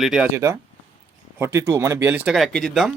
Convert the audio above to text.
Quality আছে এটা 42, মানে 42 টাকা 1 কেজির দাম।